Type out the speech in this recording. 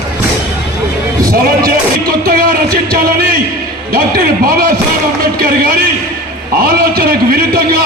సంవత్సరం కొత్తగా రచించాలని డాక్టర్ బాబాసాహెబ్ అంబేద్కర్ గారి ఆలోచనకు విరుద్ధంగా.